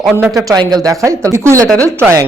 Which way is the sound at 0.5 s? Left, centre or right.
Right.